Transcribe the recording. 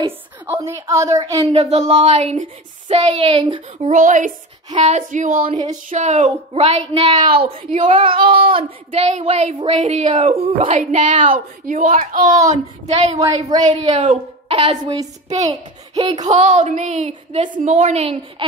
On the other end of the line saying Royce has you on his show right now. You're on Daywave Radio right now. You are on Daywave Radio as we speak. He called me this morning.